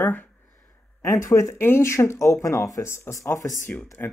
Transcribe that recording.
And with ancient OpenOffice as office suite and